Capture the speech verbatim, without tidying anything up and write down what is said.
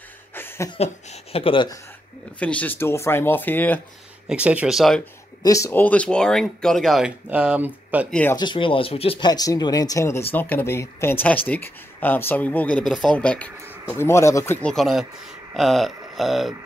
I've got to finish this door frame off here, et cetera. So this, all this wiring, got to go. Um, but yeah, I've just realised we've just patched into an antenna that's not gonna be fantastic. Uh, so we will get a bit of foldback, but we might have a quick look on a, uh, a